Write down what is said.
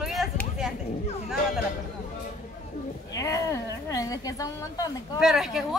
Es suficiente. Si no, no te la perdono. Es que son un montón de cosas. Pero es que es